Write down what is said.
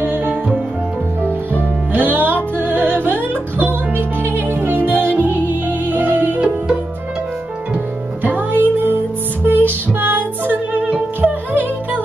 ראַטעווען קאָן מיר קיינער ניט. דײַנע צוויי שוואַרצן.